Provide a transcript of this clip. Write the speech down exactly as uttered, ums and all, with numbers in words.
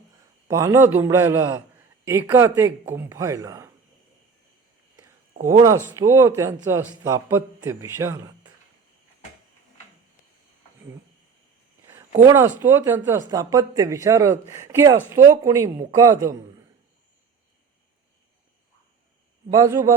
पानं दुमडायला, एकात एक गुंफायला. कोण असतो त्यांचा स्थापत्य विशारद? कोण असतो त्यांचा स्थापत्य विशारद की असतो कोणी मुकादम? बाजूबा.